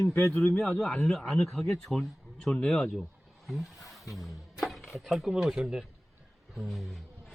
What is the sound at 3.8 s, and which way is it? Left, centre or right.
Music, left.